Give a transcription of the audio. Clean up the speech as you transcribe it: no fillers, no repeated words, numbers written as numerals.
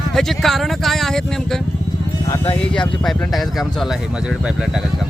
ह्याची कारणं काय आहेत नेमकं? आता हे जे आमचे पाईपलाईन टाकायचं काम चालू आहे, मजरेड पाईपलाईन टाकायचं काम.